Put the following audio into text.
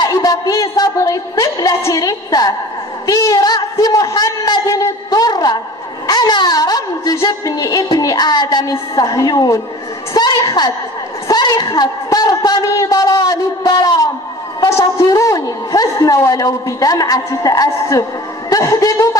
في صدر الطفلة رثة، في رأس محمد الضرة. أنا رمز جبن ابن آدم الصهيون. صرخت صرخت ترتمي ظلام الظلام، فشطروني الحزن ولو بدمعة تأسف. تحدث.